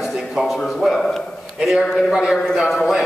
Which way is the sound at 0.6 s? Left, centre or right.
Centre.